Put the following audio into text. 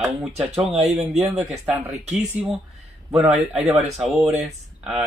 A un muchachón ahí vendiendo que están riquísimos. Bueno, hay de varios sabores.